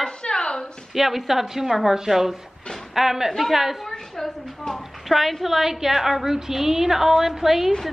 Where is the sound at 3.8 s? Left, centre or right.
Centre.